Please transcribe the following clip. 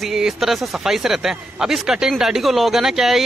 इस तरह से सफाई से रहते हैं। अब इस कटिंग दाढ़ी को लोग है ना क्या है,